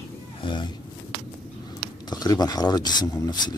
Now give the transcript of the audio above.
هاي تقريبا حرارة جسمهم نفس.